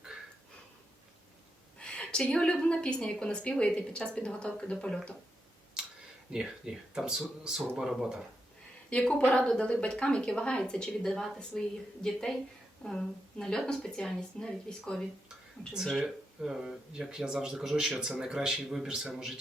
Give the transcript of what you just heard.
Чи є улюблена пісня, яку наспівуєте під час підготовки до польоту? Ні, там сугуба робота. Яку пораду дали батькам, які вагаються, чи віддавати своїх дітей на льотну спеціальність, навіть військові училища? Це, як я завжди кажу, що це найкращий вибір в своєму житті.